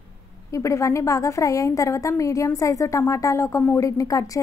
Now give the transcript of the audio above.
ఇప్పుడు ఇవన్నీ బాగా ఫ్రై అయిన తర్వాత మీడియం సైజు టమాటాలు ఒక మూడింటిని కట్